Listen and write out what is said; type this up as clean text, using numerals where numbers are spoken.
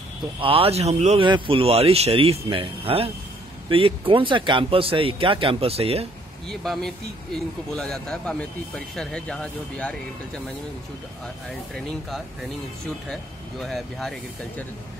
तो आज हम लोग हैं फुलवारी शरीफ में, हैं? तो ये कौन सा कैंपस है, ये क्या कैंपस है ये? बामेती इनको बोला जाता है, बामेती परिसर है, जहाँ जो Bihar agriculture management institute and training का ट्रेनिंग इंस्टीट्यूट है, जो है बिहार एग्रीकल्चर।